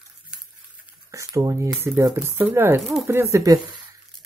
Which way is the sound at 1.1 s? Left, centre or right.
Centre.